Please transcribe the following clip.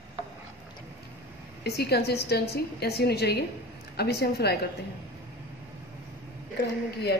इसकी कंसिस्टेंसी ऐसी होनी चाहिए। अब इसे हम फ्राई करते हैं। कढ़ाई में घी।